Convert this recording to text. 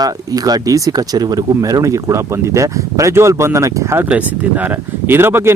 ಈಗ ಡಿಸಿ ಕಚೇರಿವರೆಗೂ ಮೆರವಣಿಗೆ ಕೂಡ ಬಂದಿದೆ. ಪ್ರಜ್ವಲ್ ಬಂಧನಕ್ಕೆ ಆಗ್ರಹಿಸುತ್ತಿದ್ದಾರೆ. ಇದರ ಬಗ್ಗೆ.